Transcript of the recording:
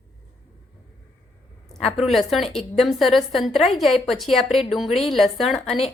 આપણું લસણ એકદમ સરસ સંતરાઈ જાય પછી આપણે ડુંગળી, લસણ અને